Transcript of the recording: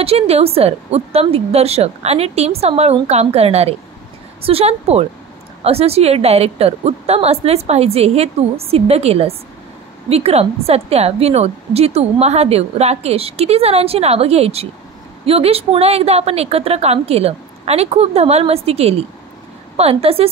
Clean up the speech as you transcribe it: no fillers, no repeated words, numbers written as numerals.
Sachin Dev sir उत्तम दिग्दर्शक आणि टीम सांभाळून काम करणारे. सुशांत पोळ असोसिएट डायरेक्टर उत्तम असलेच पाहिजे हे तू सिद्ध केलंस. विक्रम, सत्या, विनोद, जितू, महादेव, राकेश, किती जणांची नावं घ्यायची. योगेश, पुन्हा एकदा आपण एकत्र काम केलं आणि खूप धमाल मस्ती केली. पण तसेच.